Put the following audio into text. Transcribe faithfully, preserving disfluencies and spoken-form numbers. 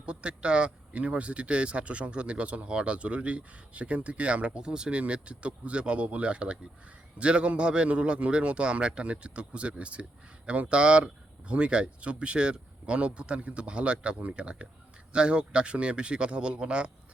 প্রত্যেকটা ইউনিভার্সিটিতে ছাত্র সংসদ নির্বাচন হওয়াটা জরুরি। সেখান থেকে আমরা প্রথম শ্রেণীর নেতৃত্ব খুঁজে পাবো বলে আশা রাখি। যেরকমভাবে নুরুল হক নূরের মতো আমরা একটা নেতৃত্ব খুঁজে পেয়েছি এবং তার ভূমিকায় চব্বিশের গণ অভ্যুত্থান কিন্তু ভালো একটা ভূমিকা রাখে। যাই হোক, ডাকসু নিয়ে বেশি কথা বলবো না।